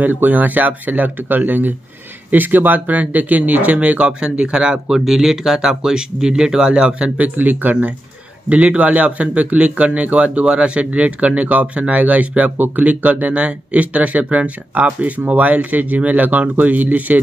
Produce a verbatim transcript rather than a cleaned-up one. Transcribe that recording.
को यहाँ से आप सेलेक्ट कर लेंगे। इसके बाद फ्रेंड्स देखिए नीचे में एक ऑप्शन दिख रहा है आपको डिलीट का, तो आपको इस डिलीट वाले ऑप्शन पे क्लिक करना है। डिलीट वाले ऑप्शन पे क्लिक करने के बाद दोबारा से डिलीट करने का ऑप्शन आएगा, इस पर आपको क्लिक कर देना है। इस तरह से फ्रेंड्स आप इस मोबाइल से जीमेल अकाउंट को इजीली से।